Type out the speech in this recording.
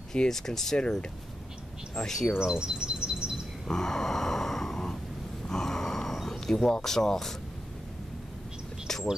He is considered a hero. He walks off toward.